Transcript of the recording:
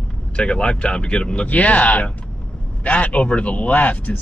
Take a lifetime to get them looking. Yeah. That over to the left is